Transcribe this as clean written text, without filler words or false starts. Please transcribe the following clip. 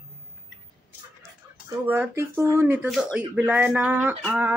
ᱛᱚ ᱜᱟᱛᱮ ᱠᱚ, ᱱᱤᱛᱚᱜ ᱫᱚ ᱟᱹᱭᱩᱵ ᱵᱮᱞᱟᱭᱮᱱᱟ ᱟᱨ।